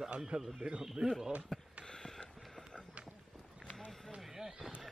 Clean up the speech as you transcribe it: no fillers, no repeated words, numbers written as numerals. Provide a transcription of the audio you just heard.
That I've never been on before.